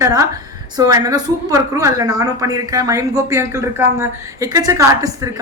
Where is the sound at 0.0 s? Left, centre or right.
Centre.